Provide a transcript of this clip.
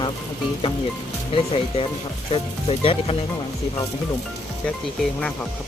ครับเมื่อกี้จำเหตุไม่ได้ใส่แจ๊สนะครับใส่แจ๊สอีกคันนึงข้างหลังสีเทาของพี่หนุ่มแจ๊ส GK ของหน้าเผาครับ